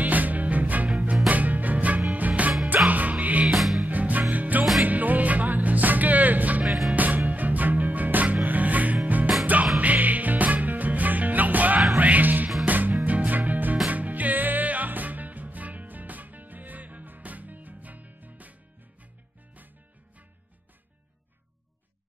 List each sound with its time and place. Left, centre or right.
0.0 s music: right
3.4 s music: centre
3.8 s music: right
6.6 s music: centre
6.9 s music: right